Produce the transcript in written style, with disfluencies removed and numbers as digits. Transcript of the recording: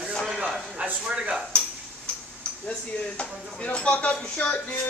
I swear to God. I swear to God. Yes, he is. He's gonna fuck up your shirt, dude.